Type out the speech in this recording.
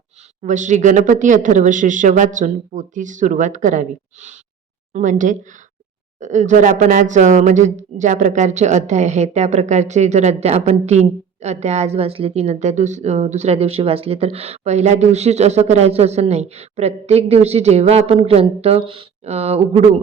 व श्री गणपती अथर्वशीर्ष वाचून पोथीस सुरुवात करावी. म्हणजे जर आपण आज म्हणजे ज्या प्रकारचे अध्याय आहेत त्या प्रकारचे जर अध्याय आपण 3 अध्याय आज वाचले, 3 अध्याय दुसऱ्या दिवशी वाचले, तर पहिल्या दिवशीच असं करायचं असं नाही. प्रत्येक दिवशी जेव्हा आपण ग्रंथ उघडू.